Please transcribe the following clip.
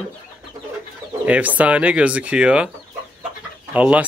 Efsane gözüküyor. Allah.